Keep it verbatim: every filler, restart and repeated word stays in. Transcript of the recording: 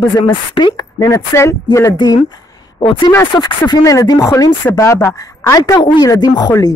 בזה. מספיק לנצל ילדים. רוצים לאסוף כספים לילדים חולים, סבבה. אל תראו ילדים חולים.